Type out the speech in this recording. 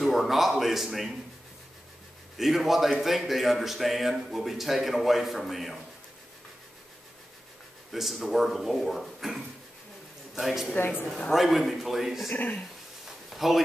Who are not listening, even what they think they understand will be taken away from them. This is the word of the Lord. Thanks be to God. Pray with me, please. Holy